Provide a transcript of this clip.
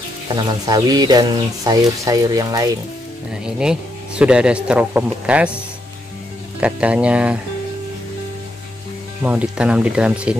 Tanaman sawi dan sayur-sayur yang lain. Nah, ini sudah ada styrofoam bekas, katanya mau ditanam di dalam sini.